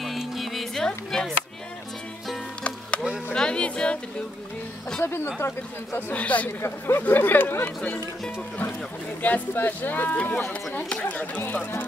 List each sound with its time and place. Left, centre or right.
0.0 s music: centre
3.3 s music: centre
5.0 s speech: left
5.9 s speech: left
9.2 s speech: left